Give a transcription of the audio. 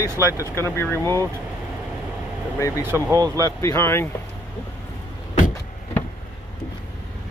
Light that's going to be removed. There may be some holes left behind.